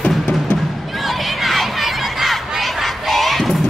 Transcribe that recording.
อยู่ที่ไหนให้ประจักษ์ในศักดิ์ศรี